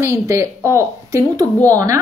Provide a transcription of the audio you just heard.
Ho tenuto buona.